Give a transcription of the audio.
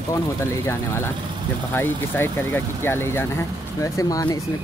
कौन होता ले जाने वाला, जब भाई डिसाइड करेगा कि क्या ले जाना है। वैसे माँ ने इसमें।